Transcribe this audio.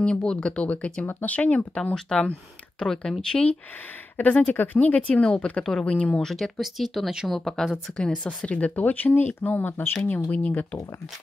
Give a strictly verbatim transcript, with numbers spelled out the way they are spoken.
Не будут готовы к этим отношениям, потому что тройка мечей — это, знаете, как негативный опыт, который вы не можете отпустить, то, на чем вы пока зациклены, сосредоточены, и к новым отношениям вы не готовы.